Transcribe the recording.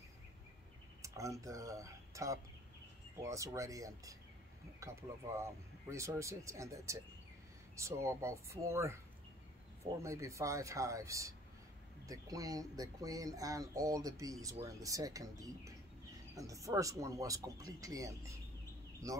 And the top was already empty. A couple of resources and that's it. So about four maybe five hives. The queen and all the bees were in the second deep, and the first one was completely empty. No.